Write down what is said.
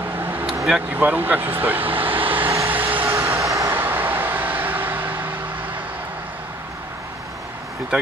W jakich warunkach się stoi. I tak.